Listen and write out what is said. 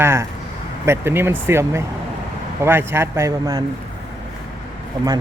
ว่าแบตตัวนี้มันเสื่อมไหม เพราะว่าชาร์จไปประมาณ